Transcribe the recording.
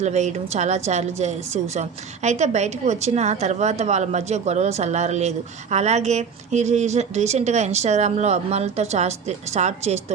వేయడం చాలా సార్లు చూసాం. అయితే బయటకు వచ్చిన తర్వాత వాళ్ళ మధ్య గొడవలు చల్లారలేదు. అలాగే రీసెంట్గా ఇన్స్టాగ్రామ్లో అభిమానులతో చాట్ చేస్తూ.